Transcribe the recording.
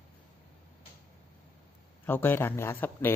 Ok, đàn gà sắp đến.